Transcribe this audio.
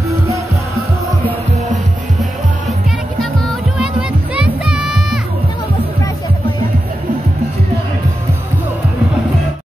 Sekarang kita mau duet with Zesa. Kita mau buat surprise ya semuanya.